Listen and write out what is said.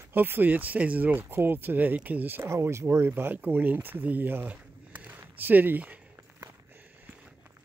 Hopefully it stays a little cool today, because I always worry about going into the city.